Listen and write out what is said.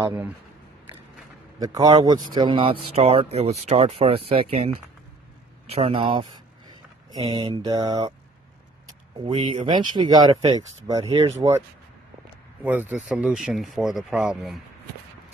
Problem. The car would still not start. It would start for a second, turn off, and we eventually got it fixed. But here's what was the solution for the problem.